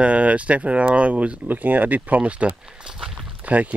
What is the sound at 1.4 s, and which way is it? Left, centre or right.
Speech, right.